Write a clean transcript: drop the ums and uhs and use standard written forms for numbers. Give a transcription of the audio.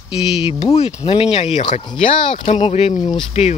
И будет на меня ехать. Я к тому времени успею.